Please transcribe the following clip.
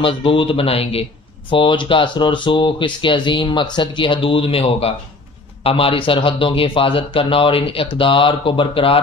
मजबूत बनाएंगे। फ़ौज का असर और रसूख इसके अजीम मकसद की हदूद में होगा। हमारी सरहदों की हिफाजत करना और इन अकदार को बरकरार।